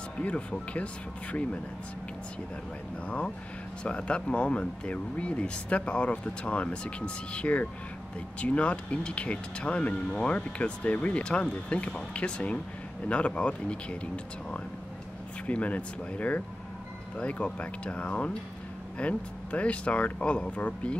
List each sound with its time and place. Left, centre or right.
0.2 s speech: left
3.1 s speech: centre